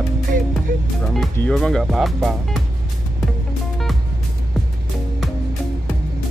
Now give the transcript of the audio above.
Kurang video emang nggak apa-apa.